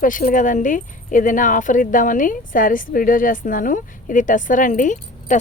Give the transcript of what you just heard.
Special కదండి, ఏదైనా offer ఇద్దామని శారీస్ వీడియో చేస్తున్నాను. ఇది టస్సర్ అండి.